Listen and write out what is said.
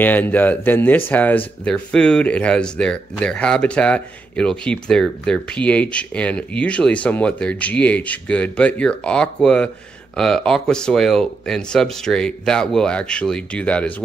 And then this has their food, it has their habitat, it'll keep their pH and usually somewhat their GH good, but your aquasoil and substrate, that will actually do that as